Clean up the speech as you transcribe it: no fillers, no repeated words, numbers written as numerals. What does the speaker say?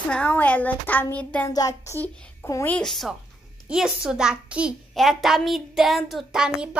Não, ela tá me dando aqui com isso, ó. Isso daqui, ela tá me dando, tá me